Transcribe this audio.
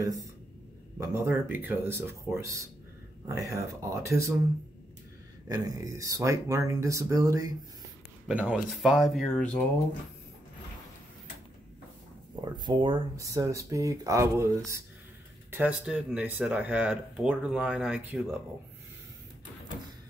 With my mother because, of course, I have autism and a slight learning disability. When I was 5 years old, or 4, so to speak, I was tested and they said I had borderline IQ level.